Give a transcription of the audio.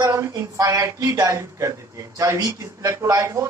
अगर हम infinitely dilute कर देते हैं, चाहे वीक इलेक्ट्रोलाइट हो।